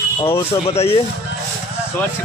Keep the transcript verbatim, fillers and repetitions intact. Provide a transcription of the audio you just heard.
और सब बताइए। स्वच्छ।